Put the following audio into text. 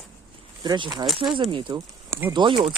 До речі, знаєш, що я замітив? Водою.